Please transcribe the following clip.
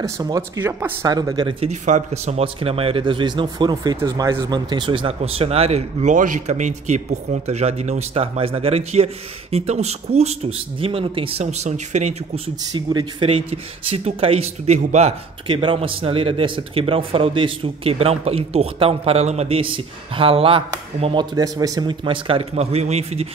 São motos que já passaram da garantia de fábrica, são motos que na maioria das vezes não foram feitas mais as manutenções na concessionária, logicamente que por conta já de não estar mais na garantia. Então os custos de manutenção são diferentes, o custo de seguro é diferente. Se tu cair, se tu derrubar, tu quebrar uma sinaleira dessa, tu quebrar um farol desse, tu quebrar entortar um paralama desse, ralar uma moto dessa vai ser muito mais caro que uma Royal Enfield.